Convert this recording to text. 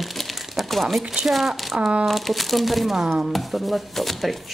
Taková mikča a potom tady mám tohleto tričko.